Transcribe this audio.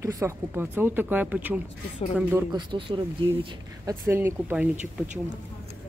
Трусах купаться. А вот такая почем? 149. Кондорка 149. А цельный купальничек почем?